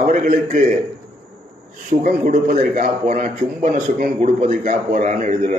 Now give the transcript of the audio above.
அவர்களுக்கு சுகம் கொடுப்பதற்காக போறான், சும்பன சுகம் கொடுப்பதற்காக போறான்னு எழுதுறார்.